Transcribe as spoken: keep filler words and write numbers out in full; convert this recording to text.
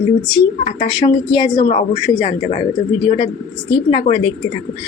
লুচি আর তার সঙ্গে কী আছে তোমরা অবশ্যই জানতে পারবে, তো ভিডিওটা স্কিপ না করে দেখতে থাকো।